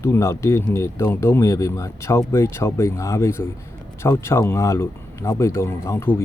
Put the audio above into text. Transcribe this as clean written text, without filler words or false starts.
သူ့နောက်1 2 3 3မြေပေမှာ6ပိတ်6ပိတ်5ပိတ်ဆိုပြီး665လို့နောက်ပိတ်3လုံးဇောင်းထိုးပြီး။